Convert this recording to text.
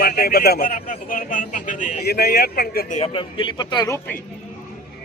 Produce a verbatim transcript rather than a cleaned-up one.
માટે, બધા માટે. આપણા ભગવાન પર અર્પણ કરી દઈએ. એને અહીં અર્પણ કરી દઈએ આપણે બીલીપત્ર રૂપી.